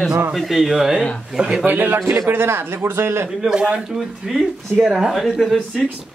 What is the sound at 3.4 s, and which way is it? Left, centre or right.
Speech, centre.